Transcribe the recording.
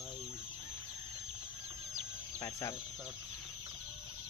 80។